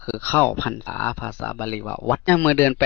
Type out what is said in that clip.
คือเข้าพรรษาภาษาบาลีว่าวัดเมื่อเดือน